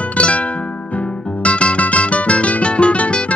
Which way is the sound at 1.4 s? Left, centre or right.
Left.